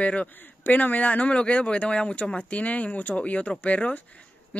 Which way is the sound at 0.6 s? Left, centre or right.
Left.